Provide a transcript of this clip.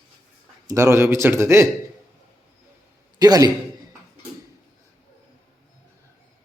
दरवाजा बी चढतं ते. घे खाली.